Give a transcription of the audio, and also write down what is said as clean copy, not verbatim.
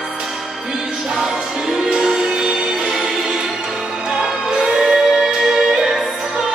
Reach out to me and whisper.